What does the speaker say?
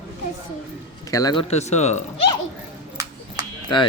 খেলা করতেছ? তাই?